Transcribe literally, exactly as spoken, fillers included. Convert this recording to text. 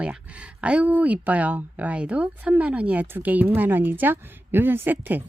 모양. 아유, 이뻐요. 이 아이도 삼만 원이에요. 두 개 육만 원이죠. 요런 세트.